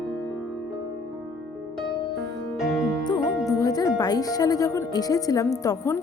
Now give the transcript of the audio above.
তো 2022 সালে যখন এসেছিলাম তখন।